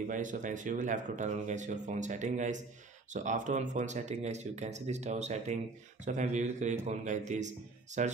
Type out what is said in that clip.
Device. So friends, you will have to turn on guys your phone setting guys. So after on phone setting guys, you can see this type of setting. So friends, we will click on guys this search.